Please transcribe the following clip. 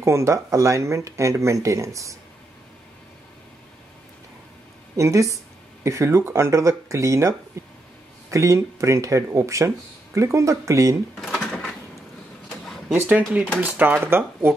On the alignment and maintenance. In this, if you look under the cleanup, clean printhead option, click on the clean. Instantly it will start the auto.